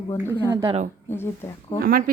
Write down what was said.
বন্ধুরা দাঁড়াও, এই যে দেখো আমার।